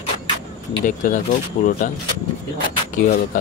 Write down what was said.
দেখতে থাকো পুরোটা কীভাবে।